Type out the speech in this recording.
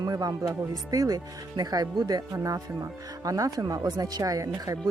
Ми вам благовістили, нехай буде анафема. Анафема означає «нехай буде.